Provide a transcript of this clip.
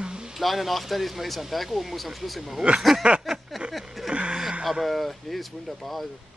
Kleiner Nachteil ist, man ist am Berg oben, muss am Schluss immer hoch. Aber nee, ist wunderbar. Also.